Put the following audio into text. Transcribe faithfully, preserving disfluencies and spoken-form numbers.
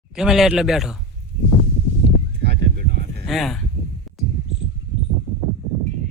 કેમ એટલે એટલે બેઠો? હે.